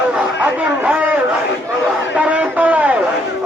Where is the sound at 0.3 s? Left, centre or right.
Centre.